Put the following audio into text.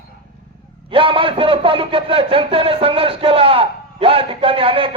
या माळशिरस तालुक्यातल्या जनतेने संघर्ष केला. या ठिकाणी अनेक.